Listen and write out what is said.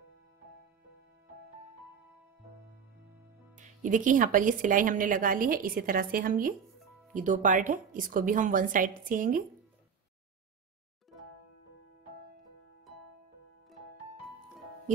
ये देखिए यहाँ पर ये सिलाई हमने लगा ली है। इसी तरह से हम ये दो पार्ट है, इसको भी हम वन साइड सिएंगे। ये